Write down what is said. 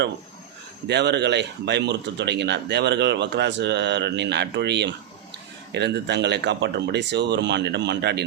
தேவர்களை பயமுறுத்தத் தொடங்கினார். தேவர்கள் வக்ராசுரனின் அட்டுழியம் இருந்து தங்களை காப்பாற்றும்படி சிவபெருமானிடம் மன்றாடினர்.